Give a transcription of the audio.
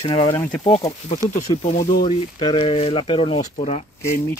Ce n'era veramente poco, soprattutto sui pomodori per la peronospora che mi